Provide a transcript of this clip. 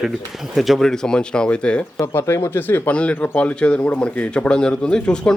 HF బ్రీడ్కి సంబంధించిన అయితే per time వచ్చేసి 12 లీటర్ పాలు ఇచ్చేదని కూడా మనకి చెప్పడం జరుగుతుంది. చూసుకోండి.